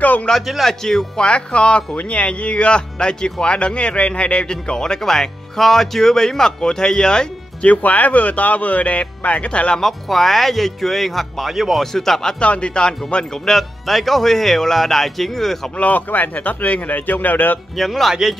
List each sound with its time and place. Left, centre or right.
0.0 s a sound: left
0.7 s speech: centre
7.6 s speech: left
9.8 s speech: centre
11.8 s speech: centre
12.4 s speech: left
13.6 s speech: centre
15.8 s speech: left
17.7 s speech: centre